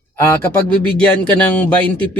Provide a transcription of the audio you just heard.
Kapag bibigyan ka ng 20